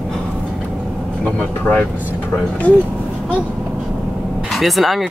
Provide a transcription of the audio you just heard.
Nochmal Privacy, Privacy. Wir sind angekommen.